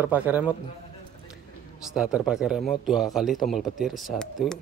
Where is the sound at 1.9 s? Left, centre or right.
Centre.